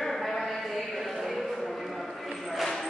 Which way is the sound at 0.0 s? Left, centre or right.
Centre.